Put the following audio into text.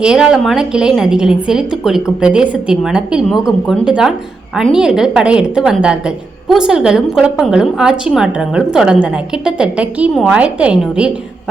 ஏராளமான கிளை நதிகளின் செழித்துக் கொழிக்கும் பிரதேசத்தின் வனப்பில் மோகம் கொண்டுதான் அந்நியர்கள் படையெடுத்து வந்தார்கள். பூசல்களும் குழப்பங்களும் ஆட்சி மாற்றங்களும் தொடர்ந்தன. கிட்டத்தட்ட கிமு 1500இல்.